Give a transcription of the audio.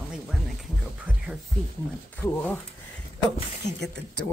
Only one that can go put her feet in the pool. Oh, I can't get the door.